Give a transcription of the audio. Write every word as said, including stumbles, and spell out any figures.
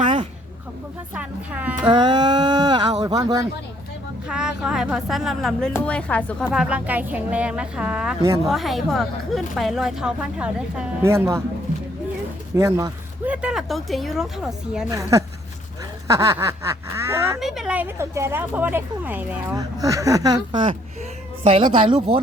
ไหม ขอบคุณพ่อซันค่ะ เออ เอาอวยพรเพื่อน ค่ะ ขอให้พ่อซันลำลำรวยๆค่ะ สุขภาพร่างกายแข็งแรงนะคะ เมียนบ่ ขอให้พ่อขึ้นไปลอยเท้าพันเท้าด้วยค่ะ เมียนบ่เมียนบ่ ไม่ได้แต่ละตกใจอยู่โรงทอดเสียเนี่ย แต่ว่าไม่เป็นไรไม่ตกใจแล้ว เพราะว่าได้คู่ใหม่แล้ว ใส่แล้วถ่ายรูปโพส.